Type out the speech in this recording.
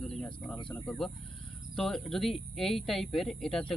নিয়ে আজকে আমরা আলোচনা করব। তো যদি এই টাইপের, এটা হচ্ছে।